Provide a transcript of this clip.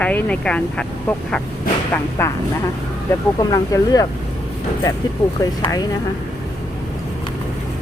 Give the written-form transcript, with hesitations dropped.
ช้ในการผัดพวกผักต่างๆนะคะเดี๋ยวปูกำลังจะเลือก แบบที่ปูเคยใช้นะคะ